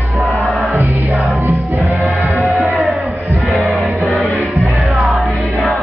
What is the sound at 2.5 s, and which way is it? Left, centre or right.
Music, centre.